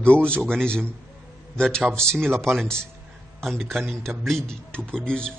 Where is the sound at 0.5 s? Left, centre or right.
Centre.